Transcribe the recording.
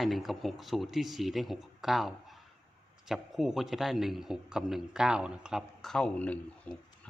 1 กับ 6 สูตรที่ 4 ได้ 6 กับ 9 จับคู่ก็จะได้ 16 กับ 19 นะครับ เข้า 16 นะ